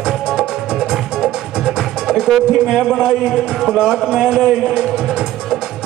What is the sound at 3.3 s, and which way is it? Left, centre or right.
A man's voice, centre.